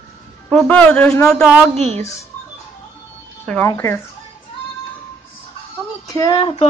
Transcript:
Boo boo, there's no doggies. It's like, I don't care. I don't care.